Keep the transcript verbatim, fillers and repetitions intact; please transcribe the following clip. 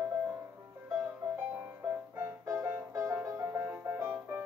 (no speech)